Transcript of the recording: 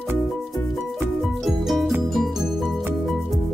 (no speech)